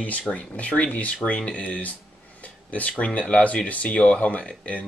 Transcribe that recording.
Screen. The 3D screen is the screen that allows you to see your helmet in